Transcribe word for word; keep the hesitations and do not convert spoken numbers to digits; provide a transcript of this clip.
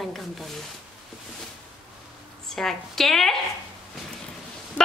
Encantando. O sea, ¿qué?